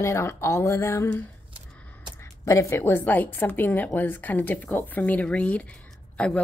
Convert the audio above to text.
It on all of them, but if it was like something that was kind of difficult for me to read, I wrote.